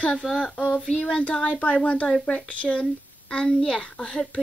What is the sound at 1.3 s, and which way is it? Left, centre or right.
A child's voice, left.